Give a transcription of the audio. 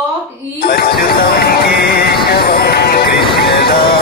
E.